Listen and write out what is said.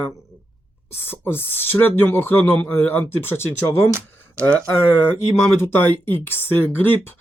Z średnią ochroną antyprzecięciową. I mamy tutaj X-Grip.